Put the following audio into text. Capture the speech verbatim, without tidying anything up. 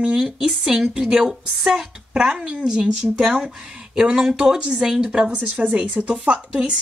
Mim e sempre deu certo pra mim, gente. Então, eu não tô dizendo pra vocês fazer isso, eu tô, tô.